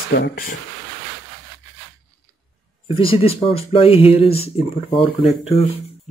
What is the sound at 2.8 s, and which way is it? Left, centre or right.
Speech, left.